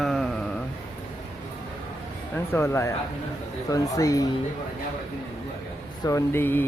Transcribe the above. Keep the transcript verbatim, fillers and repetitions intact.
อ นั่นโซนอะไรอ่ะ โซน C โซน D.